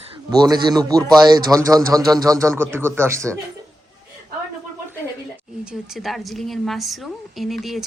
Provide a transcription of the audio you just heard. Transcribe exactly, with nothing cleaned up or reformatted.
বোন এই যে নুপুর পায়ে ঝনঝন ঝনঝন ঝনঝন করতে করতে আসছে। আমার নুপুর পড়তে হেভি লাগে। এই যে হচ্ছে দার্জিলিং এর মাশরুম এনে দিয়েছে।